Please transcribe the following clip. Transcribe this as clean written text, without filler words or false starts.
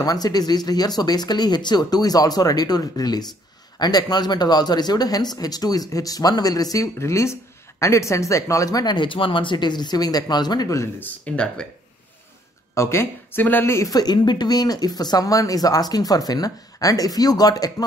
Once it is reached here, so basically H2 is also ready to release and the acknowledgement is also received. Hence H1 will receive release and it sends the acknowledgement, and H1 once it is receiving the acknowledgement, it will release in that way. Okay. Similarly, if in between, if someone is asking for FIN and if you got